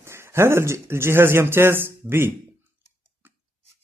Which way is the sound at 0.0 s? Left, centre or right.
Right.